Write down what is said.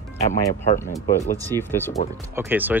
at my apartment, but let's see if this works. Okay, so I